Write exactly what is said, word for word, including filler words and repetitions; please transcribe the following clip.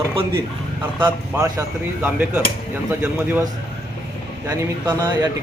तर्पण दिन अर्थात बाळशास्त्री जांभेकर यांचा जन्मदिवस, त्यानिमित्तानं या ठिकाणी.